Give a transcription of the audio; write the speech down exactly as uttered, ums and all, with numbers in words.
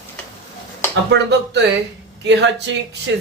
आपण बघतोय की हा चीक शिज.